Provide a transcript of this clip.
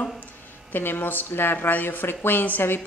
Tenemos la radiofrecuencia.